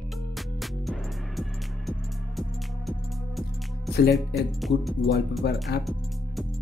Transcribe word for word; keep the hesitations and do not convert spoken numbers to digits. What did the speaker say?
Select a good wallpaper app.